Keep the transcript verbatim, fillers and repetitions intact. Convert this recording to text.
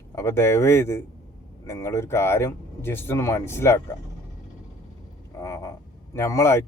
അപ്പോൾ ദയവ് ചെയ്ത് നിങ്ങളൊരു കാര്യം ജസ്റ്റ് ഒന്ന് മനസ്സിലാക്കുക. നമ്മളായിട്ട്.